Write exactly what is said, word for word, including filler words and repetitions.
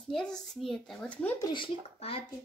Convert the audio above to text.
Нету света. Вот мы пришли к папе.